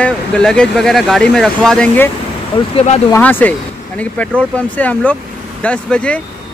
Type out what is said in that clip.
Luggage वगैरह गाड़ी में रखवा देंगे और उसके बाद वहाँ से यानी कि पेट्रोल पंप से हम लोग 10 बजे।